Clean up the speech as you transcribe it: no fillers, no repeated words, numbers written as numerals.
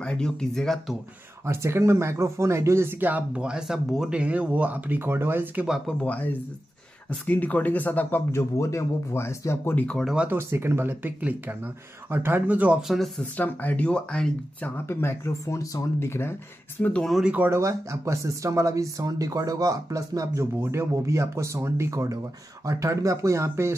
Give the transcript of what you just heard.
Audio कीजिएगा तो। और सेकंड में माइक्रोफोन ऑडियो, जैसे कि आप वॉइस आप बोल रहे हैं वो आप रिकॉर्ड होगा, इसके आपको voice screen recording के साथ आपको आप जो बोल रहे हैं वो वॉइस भी आपको रिकॉर्ड होगा, तो सेकंड वाले पे क्लिक करना। और थर्ड में जो ऑप्शन है system audio and जहाँ पे माइक्रोफोन साउंड दिख रहा है, इसमें दोनों रिकॉर्ड होगा, आपका सिस्टम वाला भी साउंड रिकॉर्ड होगा और प्लस में आप जो बोल रहे हो वो भी आपको साउंड रिकॉर्ड होगा। और थर्ड में आपको यहाँ पे